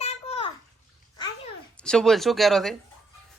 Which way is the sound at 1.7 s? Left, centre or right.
Centre.